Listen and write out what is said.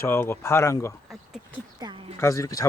저거 파란 거. 어떻겠다. 가서 이렇게 잡.